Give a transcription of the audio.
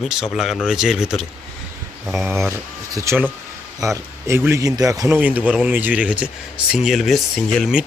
Meet সব লাগানো রয়েছে এর ভেতরে। আর তো চলো, আর এগুলি কিন্তু এখনও কিন্তু বর্মন মিউজিক রেখেছে, single base single meet.